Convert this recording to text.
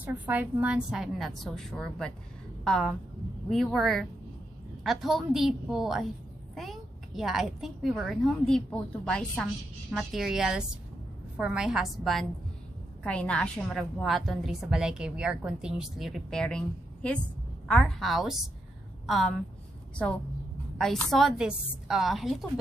Or 5 months, I'm not so sure, but we were at Home Depot, I think. Yeah, I think we were in Home Depot to buy some materials for my husband kay naa siya murag buhaton diri sa balay kay we are continuously repairing our house. So I saw this little